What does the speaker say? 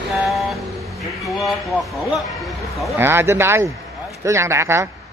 Chùa cổ á, chùa cổ á. À trên đây. Chỗ nhà Đạt hả?